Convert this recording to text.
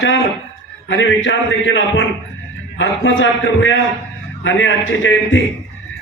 आणि विचार देखील आपण आत्मसात करूया आणि आजची जयंती.